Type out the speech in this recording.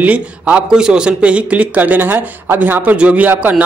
आपको इस ऑप्शन पे ही क्लिक कर देना है। अब यहाँ पर जो भी आपका